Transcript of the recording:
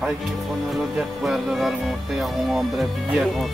Hay que ponerlos de acuerdo, Darwin. Usted ya es un hombre viejo.